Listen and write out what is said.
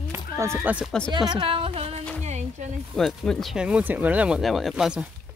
Paso, paso, paso, paso. Ya agarramos a una niña de hinchones. Bueno, mucha música, pero demos, demos, paso.